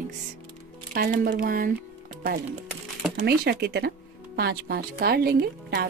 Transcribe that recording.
Pile number 1 और pile number 2। हमेशा की तरह 5-5 कार्ड लेंगे।